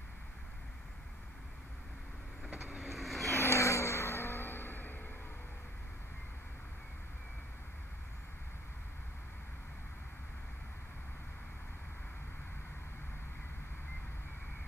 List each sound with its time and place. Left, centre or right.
2.6 s vehicle: centre
3.3 s vehicle: left